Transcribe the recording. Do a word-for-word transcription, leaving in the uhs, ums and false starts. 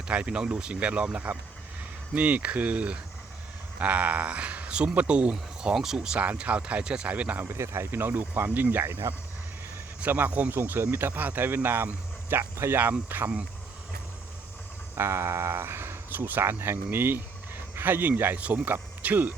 ไทยพี่น้องดูสิ่งแวดล้อมนะครับ นี่คือ อาซุ้มประตูของสุสานชาวไทยเชื้อสายเวียดนามประเทศไทยพี่น้องดูความยิ่งใหญ่นะครับ สมาคมส่งเสริมมิตรภาพไทยเวียดนามจะพยายามทำ อ่าสุสานแห่งนี้ ให้ยิ่งใหญ่สมกับชื่อ